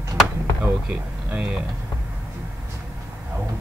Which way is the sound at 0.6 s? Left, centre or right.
Centre.